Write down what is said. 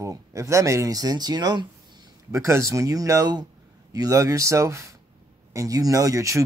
If that made any sense, you know? Because when you know you love yourself and you know your true